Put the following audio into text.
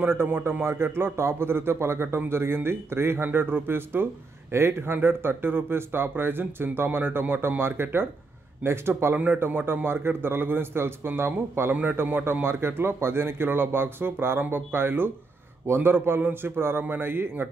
మన టమోటా మార్కెట్లో టాప్ ధర అయితే పలకటం జరిగింది. ₹300 to ₹830 top price in Chintamani tomato market. Next Palamaner tomato market ధరల గురించి తెలుసుకుందాము. పలమనేరు టమోటా మార్కెట్లో 15 కిలోల బాక్సు ప్రారంభ కాయలు 100 రూపాయల నుంచి ప్రారంభమైనాయి. ఇంకా.